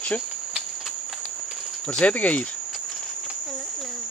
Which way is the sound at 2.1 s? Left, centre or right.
Left.